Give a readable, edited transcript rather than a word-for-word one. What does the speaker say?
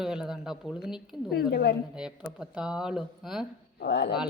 வேலை தான்டா, பொழுது நிற்கும் தூங்குற வேலை தான்டா எப்போ பார்த்தாலும். ஆ?